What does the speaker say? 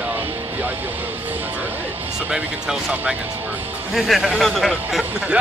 The ideal move. That's it. So maybe you can tell us how magnets work. Yeah.